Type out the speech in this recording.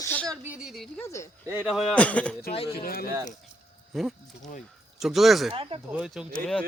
সাথে আর বিয়ে দিয়ে দিবি, ঠিক আছে? এটা হয়ে আছে। চোখ জ্বলে গেছে। চোখ জ্বলে।